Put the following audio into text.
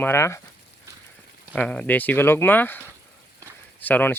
મારા દેશી વ્લોગમાં. સરવણ.